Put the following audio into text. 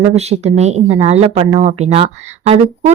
விஷயத்துமே இந்த நாள்ல பண்ணோம் அப்படின்னா அது.